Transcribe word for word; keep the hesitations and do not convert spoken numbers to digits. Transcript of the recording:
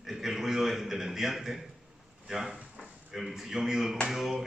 Es que el ruido es independiente, ¿ya? El, si yo mido el ruido.